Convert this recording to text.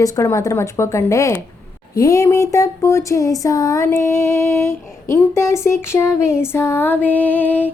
చేసుకోవడం మాత్రం మర్చిపోకండి. ఏమి తప్పు చేశానే ఇంత శిక్ష వేసావే.